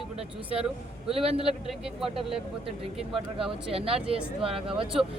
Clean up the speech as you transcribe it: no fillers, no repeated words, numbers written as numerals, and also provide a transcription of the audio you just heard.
కూడా చూశారు. పులివెందులకు drinking water లేకపోతే డ్రింకింగ్ వాటర్ కావచ్చు, ఎన్ఆర్జీఎస్ ద్వారా కావచ్చు.